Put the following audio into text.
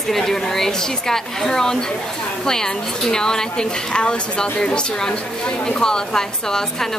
Gonna do in a race. She's got her own plan, you know, and I think Alice was out there just to run and qualify, so I was kind of